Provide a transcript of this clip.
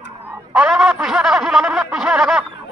অলপ অলপ পিছুৱাই থাকক, মানুহবিলাক পিছুৱাই থাকক।